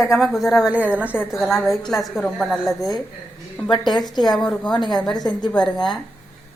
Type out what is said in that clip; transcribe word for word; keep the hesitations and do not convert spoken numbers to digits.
சேர்க்காம குதிரைவாலி அதெல்லாம் சேர்த்துக்கலாம். வெயிட் லாஸ்க்கு ரொம்ப நல்லது, ரொம்ப டேஸ்டியாகவும் இருக்கும். நீங்கள் அது மாதிரி செஞ்சு பாருங்கள்.